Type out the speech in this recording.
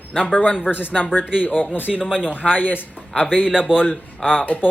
Number 1 versus number 3 o kung sino man yung highest available opponent.